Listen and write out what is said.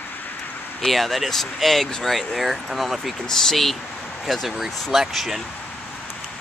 Yeah, that is some eggs right there. I don't know if you can see because of reflection.